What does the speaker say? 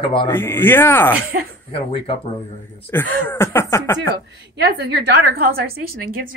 About on the radio. Yeah. I got to wake up earlier, I guess. Yes, you do. Yes, and your daughter calls our station and gives